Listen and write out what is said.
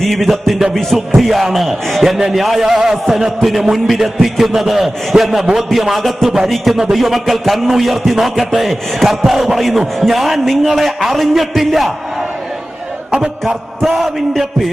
ജീവിതത്തിന്റെ വിശുദ്ധിയാണ് എന്നെ ന്യായാസനത്തിന് മുൻപിലെത്തിക്കുന്നത് എന്ന ബോധ്യം അകത്ത് ഭരിക്കുന്ന ദൈവമക്കൾ കണ്ണുയർത്തി നോക്കട്ടെ. കർത്താവ് പറയുന്നു, ഞാൻ നിങ്ങളെ അറിഞ്ഞിട്ടില്ല. അപ്പൊ കർത്താവിന്റെ